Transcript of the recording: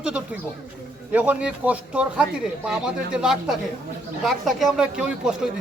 ধরতে হইব। এখন এই কষ্টর খাতিরে বা আমাদের যে রাগ থাকে, রাগটাকে আমরা কেউই প্রশ্রয় দিই।